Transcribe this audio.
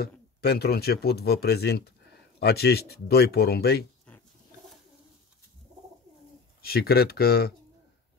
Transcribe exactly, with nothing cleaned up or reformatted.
Pentru început vă prezint acești doi porumbei și cred că